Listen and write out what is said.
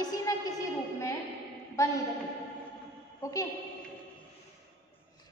किसी न किसी रूप में बनी रही। ओके।